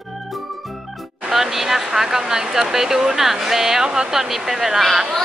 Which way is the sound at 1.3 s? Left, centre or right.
Centre.